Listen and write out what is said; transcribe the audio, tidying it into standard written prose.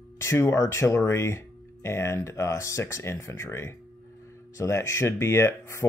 2 artillery, and 6 infantry. So that should be it for.